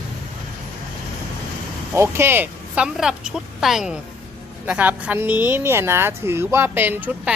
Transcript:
โอเคสำหรับชุดแต่ง นะครับคันนี้เนี่ยนะถือว่าเป็นชุดแต่ง